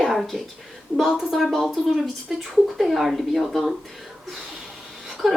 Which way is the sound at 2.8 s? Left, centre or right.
Centre.